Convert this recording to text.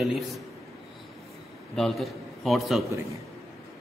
Leaves डालकर hot सर्व करेंगे।